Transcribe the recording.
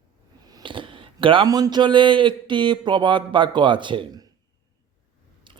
গ্রাম অঞ্চলে একটি প্রবাদ বাক্য আছে।